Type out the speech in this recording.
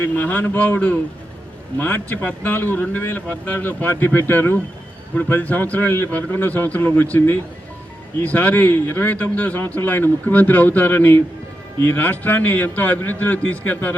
మహానుభావుడు మార్చి 14, 2014లో పార్టీ పెట్టారు. ఇప్పుడు 10 సంవత్సరాలు 11వ సంవత్సరంలోకి వచ్చింది. ఈసారి 29వ సంవత్సరంలో ఆయన ముఖ్యమంత్రి అవుతారని, ఈ రాష్ట్రాన్ని ఎంతో అభివృద్ధిలో తీసుకెళ్తారని.